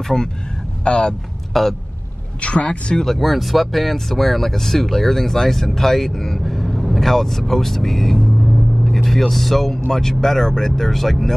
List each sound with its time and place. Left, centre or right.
0.0 s speech: centre
0.8 s a man's voice: left
1.5 s speech: centre
2.4 s a man's voice: left
3.1 s speech: centre
8.4 s vehicle: centre
9.3 s speech: centre
9.8 s speech: centre